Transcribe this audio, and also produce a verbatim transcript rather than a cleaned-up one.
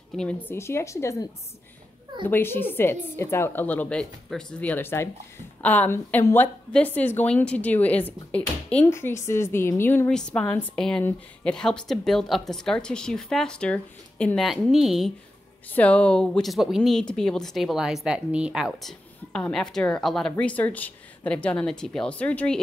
You can even see she actually doesn't, the way she sits, it's out a little bit versus the other side. Um, and what this is going to do is it increases the immune response and it helps to build up the scar tissue faster in that knee, so which is what we need to be able to stabilize that knee out. Um, after a lot of research that I've done on the T P L surgery,